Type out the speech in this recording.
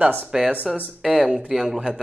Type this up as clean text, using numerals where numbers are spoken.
Das peças é um triângulo retângulo.